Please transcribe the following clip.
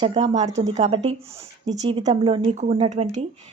మారుతుంది. కాబట్టి నీ జీవితంలో నీకు ఉన్నటువంటి